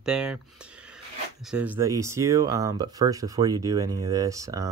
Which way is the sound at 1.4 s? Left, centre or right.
Centre.